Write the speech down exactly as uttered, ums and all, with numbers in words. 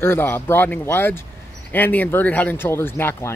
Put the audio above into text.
or the broadening wedge and the inverted head and shoulders neckline.